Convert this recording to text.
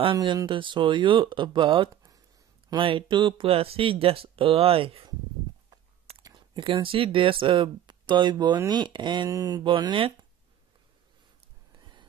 I'm going to show you about my two plushie just arrived. You can see there's a toy Bonnie and Bonnet.